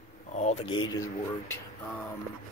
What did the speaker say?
All the gauges worked.